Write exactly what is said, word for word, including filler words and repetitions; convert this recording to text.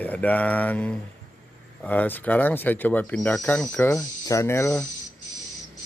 Ya, dan uh, sekarang saya coba pindahkan ke channel.